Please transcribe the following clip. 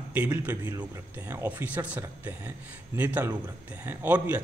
Table पे भी लोग रखते हैं, ऑफिसर्स रखते हैं, नेता लोग रखते हैं और भी।